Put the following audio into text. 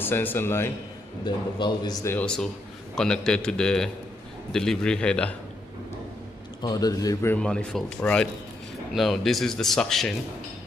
Sensing line, then the valve is there also connected to the delivery header or the delivery manifold. Right now this is the suction.